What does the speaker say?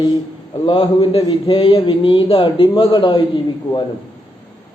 അള്ളാഹുവിന്റെ വിധേയ വിനീത അടിമകളായി ജീവിക്കുവാനും.